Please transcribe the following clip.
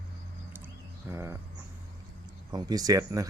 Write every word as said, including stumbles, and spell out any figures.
อ่า ห้องพิเศษนะ